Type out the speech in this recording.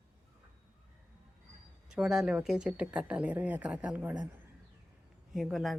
చూడాలి, ఒకే చెట్టుకి కట్టాలి 21 రకాలు కూడా. ఈ గులాబీ.